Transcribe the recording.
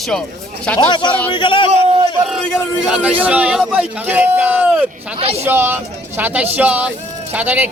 2700, 2700, 2700, 27.